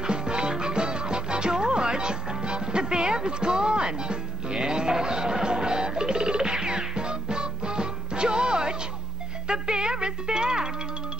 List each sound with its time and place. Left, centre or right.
0.0 s music: right